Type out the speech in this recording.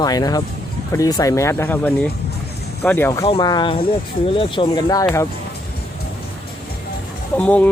น่อยนะครับ พอดีใส่แมสนะครับ วันนี้ ก็เดี๋ยวเข้ามาเลือกซื้อเลือกชมกันได้ครับ ประมง